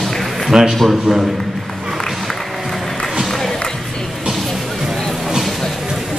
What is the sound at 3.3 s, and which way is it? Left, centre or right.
Music, centre.